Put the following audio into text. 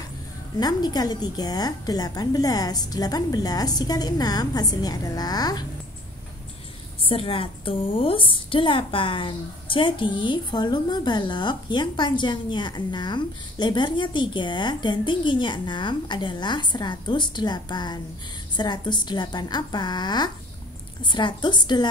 6 dikali 3, 18. 18 dikali 6 hasilnya adalah 108. Jadi, volume balok yang panjangnya 6, lebarnya 3, dan tingginya 6 adalah 108. 108 apa? 108.